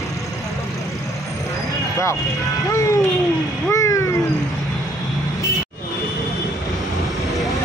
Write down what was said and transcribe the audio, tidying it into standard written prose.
Vào.